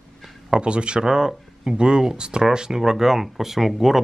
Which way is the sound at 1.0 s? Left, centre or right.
Centre.